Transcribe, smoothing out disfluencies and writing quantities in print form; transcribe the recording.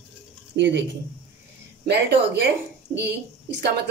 ये देखें मेल्ट हो गया घी, इसका मतलब।